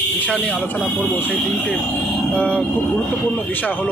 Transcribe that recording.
বিষয় নিয়ে আলোচনা করব, সেই তিনটে খুব গুরুত্বপূর্ণ বিষয় হলো।